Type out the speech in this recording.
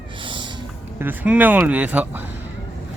그래도 생명을 위해서.